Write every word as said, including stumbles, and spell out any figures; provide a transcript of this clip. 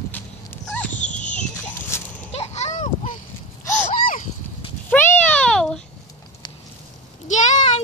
Get out! Freyo! Yeah, I'm.